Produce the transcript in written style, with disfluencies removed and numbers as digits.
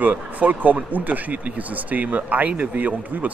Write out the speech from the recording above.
Vollkommen unterschiedliche Systeme eine Währung drüber.